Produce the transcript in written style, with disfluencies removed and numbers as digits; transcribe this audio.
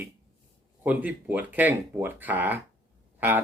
คนที่ปวดแข้งปวดขา ทา